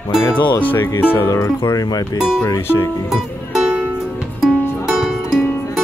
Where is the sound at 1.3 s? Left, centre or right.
Left.